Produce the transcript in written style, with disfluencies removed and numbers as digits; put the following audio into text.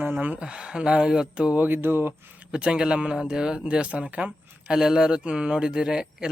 ನಾವು ಇವತ್ತು ಹೋಗಿದ್ದು ಉಚ್ಚಂಗೆಲ್ಲಮ್ಮನ ದೇವಸ್ಥಾನಕ್ಕೆ. ಅಲ್ಲೆಲ್ಲರೂ ನೋಡಿದ್ದೀರಿ.